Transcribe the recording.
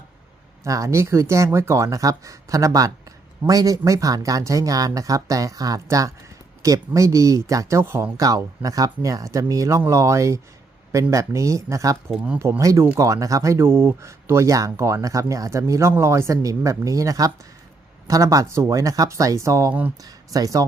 อันนี้คือแจ้งไว้ก่อนนะครับ ธนบัตรไม่ผ่านการใช้งานนะครับ แต่อาจจะเก็บไม่ดีจากเจ้าของเก่านะครับเนี่ยอาจจะมีร่องรอย เป็นแบบนี้นะครับ ผมให้ดูก่อนนะครับ ให้ดูตัวอย่างก่อนนะครับเนี่ยอาจจะมีร่องรอยสนิมแบบนี้นะครับ ธนบัตรสวยนะครับ ใส่ซอง